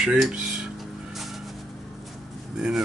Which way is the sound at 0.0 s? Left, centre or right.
Centre.